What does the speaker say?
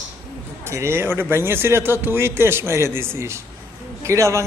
কিরে, ওটা ভেঙে ছিঁড়ে তো তুই তেস মেরে দিছিস। কিরা।